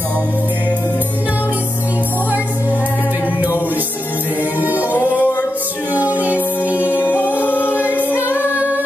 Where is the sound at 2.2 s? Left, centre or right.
Right.